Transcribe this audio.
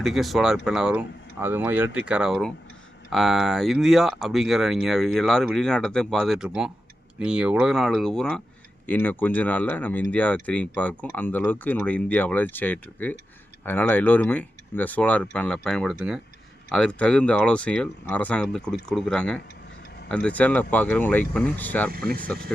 வீட்டுக்கும் சோலார் பேனலாக வரும், அது மாதிரி எலக்ட்ரிக் காராக வரும். இந்தியா அப்படிங்கிற நீங்கள் எல்லோரும் வெளிநாட்டத்தை பார்த்துட்ருப்போம். நீங்கள் உலக நாடுகள் பூரா இன்னும் கொஞ்ச நாளில் நம்ம இந்தியாவை திரும்பி பார்க்கும். அந்தளவுக்கு என்னுடைய இந்தியா வளர்ச்சி ஆகிட்டுருக்கு. அதனால் எல்லோருமே இந்த சோலார் பேனலை பயன்படுத்துங்க. அதற்கு தகுந்த ஆலோசனைகள் அரசாங்கத்துக்கு கொடுக்குறாங்க. அந்த சேனலை பார்க்குறவங்க லைக் பண்ணி, ஷேர் பண்ணி, சப்ஸ்கிரைப்.